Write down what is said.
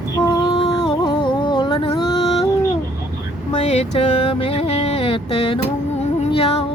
โอ้ละเนอ ไม่เจอแม้แต่นงเยา